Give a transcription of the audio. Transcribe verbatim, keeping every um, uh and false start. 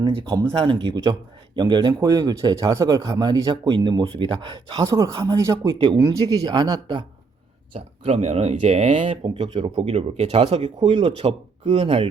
맞는지 검사하는 기구죠. 연결된 코일 교체에 자석을 가만히 잡고 있는 모습이다. 자석을 가만히 잡고 있대. 움직이지 않았다. 자, 그러면은 이제 본격적으로 보기를 볼게. 자석이 코일로 접근할